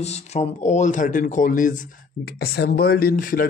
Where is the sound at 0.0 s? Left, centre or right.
Left.